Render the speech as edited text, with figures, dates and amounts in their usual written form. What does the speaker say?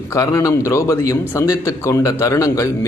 கர்ணனும் திரௌபதியும் சந்தித்துக் கொண்ட தருணங்கள்.